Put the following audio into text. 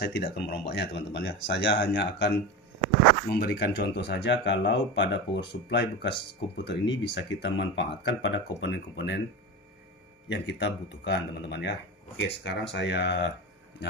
Saya tidak akan merombaknya teman-teman ya. Saya hanya akan memberikan contoh saja kalau pada power supply bekas komputer ini bisa kita manfaatkan pada komponen-komponen yang kita butuhkan teman-teman ya. Oke, sekarang saya